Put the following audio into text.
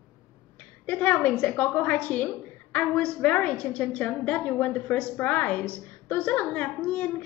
Tiếp theo mình sẽ có câu 29. I was very chấm chấm chấm that you won the first prize. Tôi rất là ngạc nhiên.